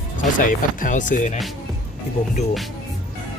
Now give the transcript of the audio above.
เขาใส่พักเท้าเซอร์นะ ที่ผมดู